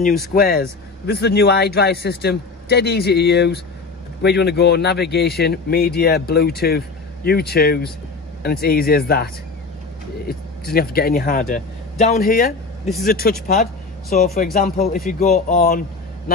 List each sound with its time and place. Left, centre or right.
0.3 s a man's voice: left